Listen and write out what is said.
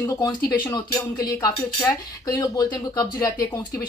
जिनको कॉन्स्टिपेशन होती है उनके लिए काफी अच्छा है। कई लोग बोलते हैं उनको कब्ज रहती है, कॉन्स्टिपेशन।